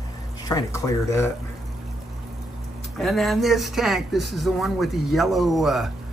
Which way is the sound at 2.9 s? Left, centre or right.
Centre.